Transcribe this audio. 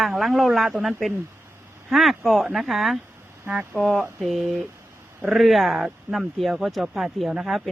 างหลังเล่าลาตรงนั้นเป็น ห้าเกาะนะคะห้าเกาะที่ เรือนำเที่ยวเขาจะพาเที่ยวนะคะเป็น